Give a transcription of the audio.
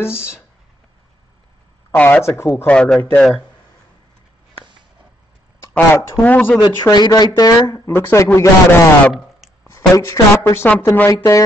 Oh, that's a cool card right there. Tools of the trade right there. Looks like we got a fight strap or something right there.